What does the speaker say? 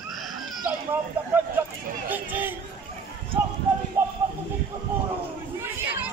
Chaymanta kanchapi kichik, shamukarinkapa kushikuy puru.